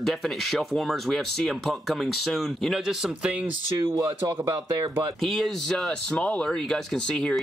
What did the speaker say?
Definite shelf warmers. We have CM Punk coming soon. You know, just some things to talk about there, but he is smaller. You guys can see here,